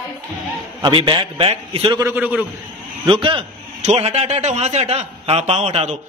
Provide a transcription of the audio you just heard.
अभी back back, इसे रुक रुक रुक रुक रुक, छोड़, हटा हटा हटा, वहां से हटा। हाँ पाँव हटा दो।